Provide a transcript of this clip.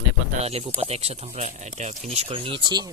পাতা লেবু পাতা একসাথে আমরা এটা ফিনিশ করে নিয়েছি।